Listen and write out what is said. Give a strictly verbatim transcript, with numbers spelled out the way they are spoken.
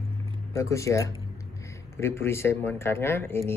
Bagus ya. Buri-buri Simon karena ini.